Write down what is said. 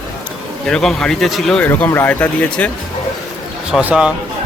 এরকম হাঁড়িতে ছিল, এরকম রায়তা দিয়েছে, শসা।